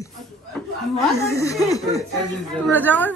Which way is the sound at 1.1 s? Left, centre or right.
Centre.